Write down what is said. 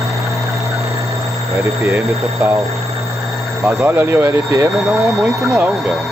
O RPM total. Mas olha ali, o RPM não é muito não, meu.